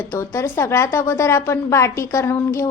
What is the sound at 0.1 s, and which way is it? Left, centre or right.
A woman's voice, left.